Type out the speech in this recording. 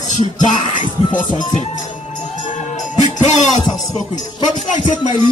She dies before sunset. The gods have spoken. But before I take my leave,